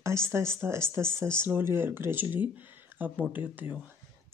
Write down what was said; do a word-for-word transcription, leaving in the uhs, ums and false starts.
Aahista Aahista Aahista Aahista, slowly और gradually आप मोटे होते हो।